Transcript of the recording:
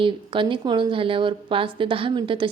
कणिक मळून झाल्यावर 5 ते 10 मिनटं.